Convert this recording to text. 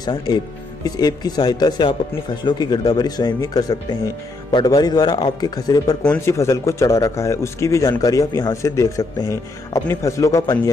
किसान ऐप। इस ऐप की सहायता से आप अपनी फसलों की गिरदावरी स्वयं ही कर सकते हैं। पटवारी द्वारा आपके खसरे पर कौन सी फसल को चढ़ा रखा है उसकी भी जानकारी आप यहां से देख सकते हैं। अपनी फसलों का पंजीयन।